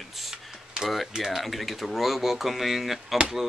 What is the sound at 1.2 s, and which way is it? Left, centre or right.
Speech, centre.